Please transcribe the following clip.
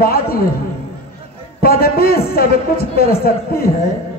बात यही, पदवी सब कुछ कर सकती है।